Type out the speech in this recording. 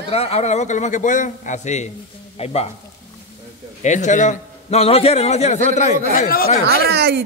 Abra la boca lo más que pueda. Así. Ahí va. Échalo. No, no lo cierre, no lo cierre, solo trae, trae, trae.